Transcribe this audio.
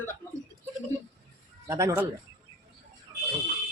দাদা, নোটা লইয়া।